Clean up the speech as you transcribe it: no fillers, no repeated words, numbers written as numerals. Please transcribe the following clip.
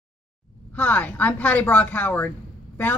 Hi, I'm Patty Brock Howard, founder.